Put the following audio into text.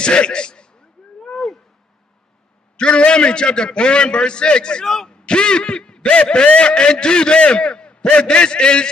6. Deuteronomy chapter 4 and verse 6. Keep therefore and do them, for this is